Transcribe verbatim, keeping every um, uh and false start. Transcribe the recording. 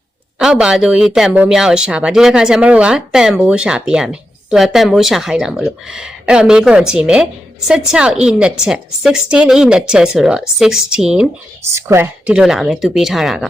အောက်ပါတို့ဤတန်ဖိုးများကိုရှာပါ။ဒီတစ်ခါဆရာမတို့ကတန်ဖိုးရှာပေးရမယ်သူကတန်ဖိုးရှာခိုင်းတာမလို့အဲ့တော့မေးခွန်းကြည့်မယ်ဆယ့်ခြောက် e နှစ်ထပ် sixteen e နှစ်ထပ်ဆိုတော့sixteen square ဒီလိုလာမယ်သူပေးထားတာက။